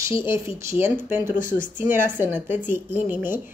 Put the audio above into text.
Și eficient pentru susținerea sănătății inimii.